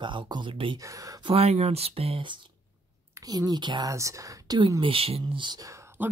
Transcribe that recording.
How cool it'd be flying around space in your cars, doing missions.